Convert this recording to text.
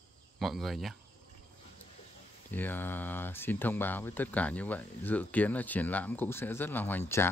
Mọi người nhé. Thì xin thông báo với tất cả như vậy. Dự kiến là triển lãm cũng sẽ rất là hoành tráng.